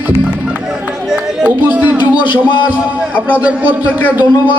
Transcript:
উপস্থিত যুব সমাজ, আপনাদের প্রত্যেককে ধন্যবাদ।